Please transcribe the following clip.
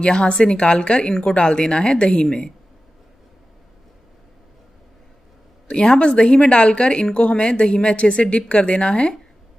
यहाँ से निकाल कर इनको डाल देना है दही में। तो यहाँ बस दही में डालकर इनको हमें दही में अच्छे से डिप कर देना है।